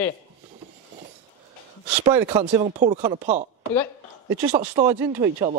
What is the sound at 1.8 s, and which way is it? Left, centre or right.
Speech, centre.